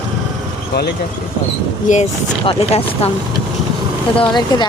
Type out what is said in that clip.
College আসতে সব। Yes, college আসতাম। তো তোমাদেরকে।